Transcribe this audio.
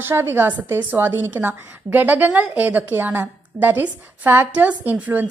ഭാഷാവികാസത്തെ സ്വാധീനിക്കുന്ന ഘടകങ്ങൾ ഏതൊക്കെയാണ്? That is factors influence.